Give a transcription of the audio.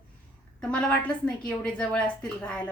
तर मला वाटलंच नाही की एवढे जवळ असतील राहायला.